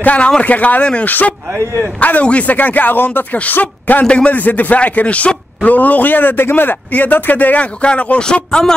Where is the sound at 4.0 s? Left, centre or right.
Left.